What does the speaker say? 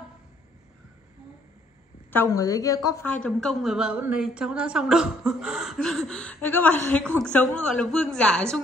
Chồng ở dưới kia có file chấm công rồi vợ vẫn đây cháu đã xong đâu. Đấy, các bạn thấy cuộc sống nó gọi là vương giả sung.